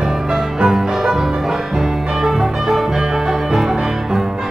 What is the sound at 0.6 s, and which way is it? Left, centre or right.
Music, centre.